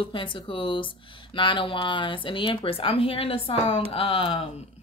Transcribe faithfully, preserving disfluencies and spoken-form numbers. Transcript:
Pentacles, Nine of Wands, and the Empress. I'm hearing the song, um,